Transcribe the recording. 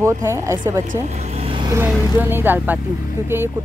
बहुत है ऐसे बच्चे कि मैं वीडियो नहीं डाल पाती हूँ, क्योंकि ये।